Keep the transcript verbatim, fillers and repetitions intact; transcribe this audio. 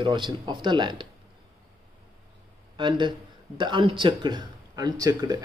Erosion of the land. And the unchecked unchecked.